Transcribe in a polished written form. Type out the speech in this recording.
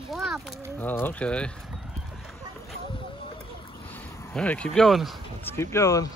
Wobbly. Oh, okay. All right, keep going. Let's keep going.